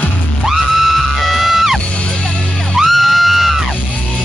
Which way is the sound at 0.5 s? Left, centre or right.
Centre.